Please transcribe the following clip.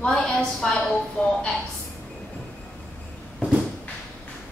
YS504X.